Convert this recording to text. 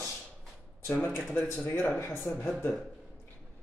الثمن كيقدر يتغير على حسب هاد.